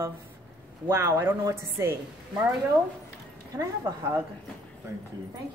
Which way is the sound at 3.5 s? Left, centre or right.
Right.